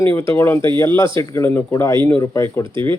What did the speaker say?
ನೀವು ತಗೊಳ್ಳುವಂಥ ಎಲ್ಲ ಸೆಟ್ಗಳನ್ನು ಕೂಡ 500 ರೂಪಾಯಿ ಕೊಡ್ತೀವಿ.